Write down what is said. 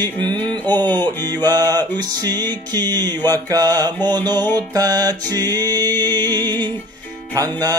を祝うしき若者たち。花。